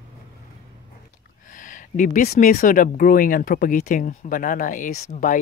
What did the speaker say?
The best method of growing and propagating banana is by